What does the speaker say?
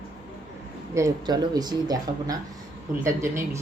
যাই হোক, চলো বেশি দেখাবো না, ফুলটার জন্যই বেশি।